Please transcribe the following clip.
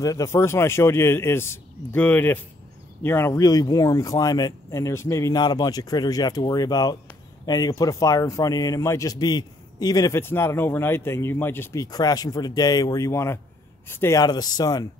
The first one I showed you is good if you're on a really warm climate and there's maybe not a bunch of critters you have to worry about, and you can put a fire in front of you, and it might just be, even if it's not an overnight thing, you might just be crashing for the day where you want to stay out of the sun.